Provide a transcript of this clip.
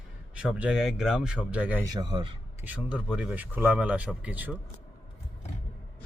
সব জায়গায় গ্রাম, সব জায়গায় শহর। কি সুন্দর পরিবেশ, খোলামেলা সবকিছু।